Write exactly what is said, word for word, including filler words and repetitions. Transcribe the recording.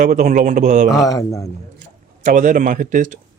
হবে তখন লবণটা বোঝা যাবে না। হ্যাঁ হ্যাঁ, না না। তারপরে এটা মাংসের টেস্ট।